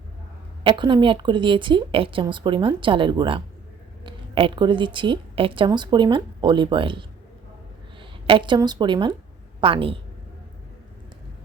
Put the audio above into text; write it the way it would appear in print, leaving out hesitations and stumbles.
এখন আমি অ্যাড করে দিয়েছি 1 চামচ পরিমাণ চালের গুঁড়া। অ্যাড করে দিচ্ছি 1 চামচ পরিমাণ অলিভ অয়েল, 1 চামচ পরিমাণ পানি।